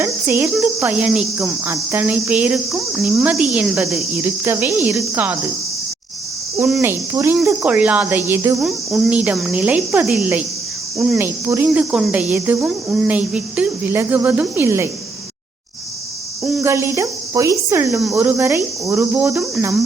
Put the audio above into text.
சேர்ந்து பயணிக்கும் அத்தனை பேருக்கும் நிம்மதி என்பது இருக்கவே இருக்காது. உன்னை புரிந்து கொள்ளாத எதுவும் உன்னிடம் நிலைப்பதில்லை. உன்னை புரிந்து கொண்ட எதுவும் உன்னை விட்டு விலகுவதும் இல்லை. உங்களிடம் பொய் சொல்லும் ஒருவரை ஒருபோதும் நம்ப.